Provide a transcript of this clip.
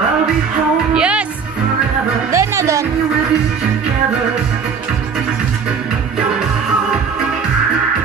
Yes! Doon na doon.